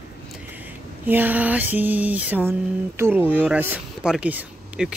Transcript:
Ja siis on turu juures pargis üks.